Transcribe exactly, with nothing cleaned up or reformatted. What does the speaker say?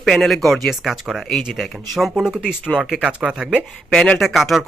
প্যানেলে গর্জিয়াস কাজ করা। এই যে দেখেন, সম্পূর্ণ কিন্তু স্টোন ওয়ার্কে কাজ করা থাকবে। প্যানেলটা কাটার।